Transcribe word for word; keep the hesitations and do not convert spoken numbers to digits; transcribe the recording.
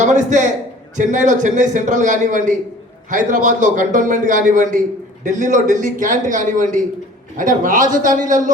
గమనిస్తే చెన్నైలో చెన్నై సెంట్రల్ కానివ్వండి, హైదరాబాద్లో కంటోన్మెంట్ కానివ్వండి, ఢిల్లీలో ఢిల్లీ క్యాంట్ కానివ్వండి, అంటే రాజధానిలలో.